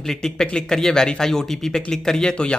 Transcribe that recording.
टिक पे क्लिक करिए, verify OTP पे क्लिक करिए। तो यहाँ